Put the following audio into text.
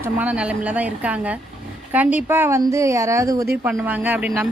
கஷ்டமான நிலைமையில தான் இருக்காங்க. கண்டிப்பாக வந்து யாராவது உதவி பண்ணுவாங்க அப்படின்னு நம்பி.